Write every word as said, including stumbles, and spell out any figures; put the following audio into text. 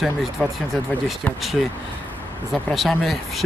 Przemyśl dwa tysiące dwadzieścia trzy. Zapraszamy wszystkich.